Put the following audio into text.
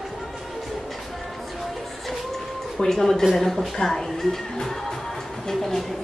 Pwede ka magdala ng pagkain. Pakita natin.